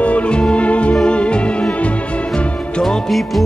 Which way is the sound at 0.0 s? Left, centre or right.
Left.